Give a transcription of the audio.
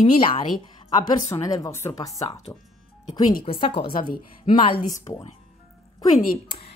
Similari a persone del vostro passato e quindi questa cosa vi maldispone. Quindi